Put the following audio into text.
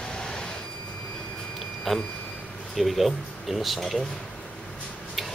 Here we go, in the saddle.